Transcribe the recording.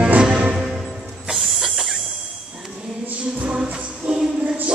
The minute you walked in the